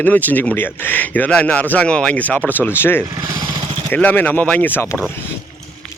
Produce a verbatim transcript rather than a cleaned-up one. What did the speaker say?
எதுவுமே செஞ்சுக்க முடியாது. இதெல்லாம் என்ன அரசாங்கம் வாங்கி சாப்பிட சொல்லுச்சு? எல்லாமே நம்ம வாங்கி சாப்பிட்றோம்.